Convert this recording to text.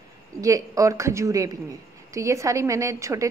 ये और खजूरें भी हैं। तो ये सारी मैंने छोटे।